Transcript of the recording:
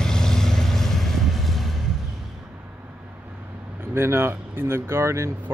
I've been out in the garden for